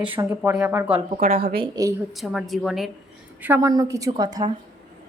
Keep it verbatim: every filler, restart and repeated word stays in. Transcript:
সঙ্গে পরে আবার গল্প করা হবে। এই হচ্ছে আমার জীবনের সামান্য কিছু কথা।